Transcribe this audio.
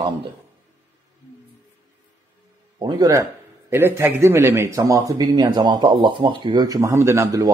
Haramdır. Ona görə elə təqdim eləmək, cəmaatı bilməyən cəmaatı allatmaq ki, ki Muhammed ibn Əbdülvahhab.